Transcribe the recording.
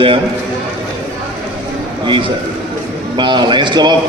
మా Lions club of.